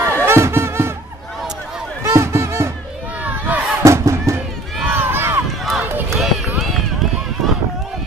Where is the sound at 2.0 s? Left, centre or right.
Right.